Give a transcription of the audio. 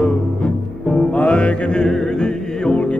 I can hear the old